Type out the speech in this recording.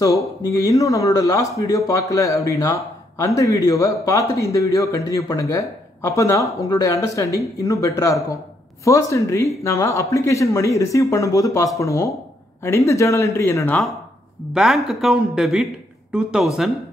So நீங்கள் இன்னும் நம்மளோட லாஸ்ட் வீடியோ பார்க்கல அப்படின்னா அந்த வீடியோவை பார்த்துட்டு இந்த வீடியோவை கண்டினியூ பண்ணுங்கள். அப்போ தான் உங்களுடைய அண்டர்ஸ்டாண்டிங் இன்னும் பெட்டராக இருக்கும். ஃபர்ஸ்ட் என்ட்ரி நம்ம அப்ளிகேஷன் மணி ரிசீவ் பண்ணும்போது பாஸ் பண்ணுவோம். அண்ட் இந்த ஜேர்னல் என்ட்ரி என்னன்னா, bank account debit 2000.